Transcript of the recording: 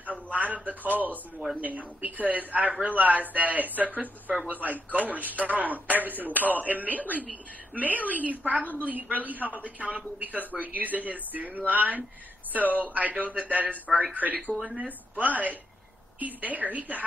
A lot of the calls more now because I realized that Sir Christopher was like going strong every single call, and mainly he's probably really held accountable because we're using his Zoom line. So I know that that is very critical in this, but he's there. He could